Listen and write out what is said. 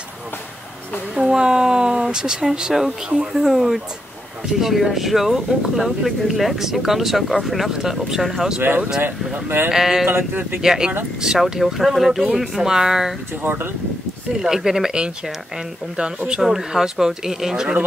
Wauw, ze zijn zo cute. Het is hier zo ongelooflijk relaxed. Je kan dus ook overnachten op zo'n houseboot. En ja, ik zou het heel graag willen doen, maar ik ben in mijn eentje. En om dan op zo'n houseboot in je eentje in de